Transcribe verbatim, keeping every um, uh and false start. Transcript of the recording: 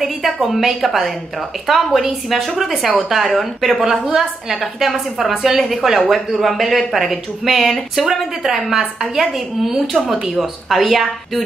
Con make-up adentro. Estaban buenísimas, yo creo que se agotaron, pero por las dudas, en la cajita de más información les dejo la web de Urban Velvet para que chusmeen. Seguramente traen más. Había de muchos motivos. Había de